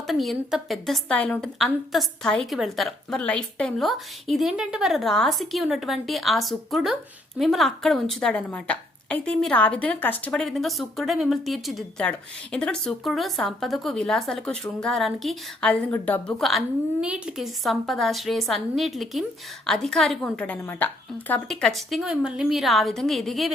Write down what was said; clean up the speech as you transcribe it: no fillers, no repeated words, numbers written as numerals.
ఎంత పెద్ద స్థాయిలో ఉంటుంది అంత స్థాయికి వెళ్తారు వారి లైఫ్ టైంలో. ఇదేంటంటే వారి రాశికి ఉన్నటువంటి ఆ శుక్రుడు మిమ్మల్ని అక్కడ ఉంచుతాడనమాట. అయితే మీరు ఆ విధంగా కష్టపడే విధంగా శుక్రుడే మిమ్మల్ని తీర్చిదిద్దుతాడు. ఎందుకంటే శుక్రుడు సంపదకు, విలాసాలకు, శృంగారానికి, అదేవిధంగా డబ్బుకు, అన్నిటికి, సంపద, శ్రేయస్ అన్నిటికి అధికారిగా ఉంటాడనమాట. కాబట్టి ఖచ్చితంగా మిమ్మల్ని మీరు ఆ విధంగా ఎదిగే.